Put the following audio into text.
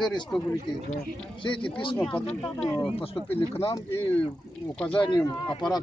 Республики. Все эти письма поступили к нам, и указанием аппарата.